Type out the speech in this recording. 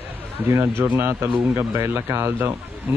Di una giornata lunga, bella, calda.